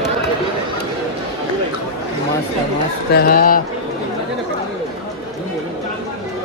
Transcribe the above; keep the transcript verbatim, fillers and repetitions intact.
મસ્ત મસ્ત.